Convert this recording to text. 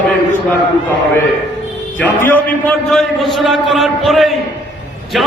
ঘোষণা করতে হবে। জাতীয় বিপর্যয় ঘোষণা করার পরেই।